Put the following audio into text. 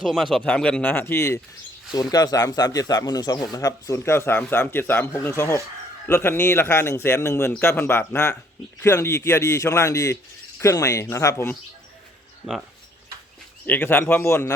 โทรมาสอบถามกันนะฮะที่ 0933736126 นะครับ 0933736126 รถคันนี้ราคา 119,000 บาทนะฮะเครื่องดีเกียร์ดีช่วงล่างดีเครื่องใหม่นะครับผม นะ เอกสารพร้อมโอนนะ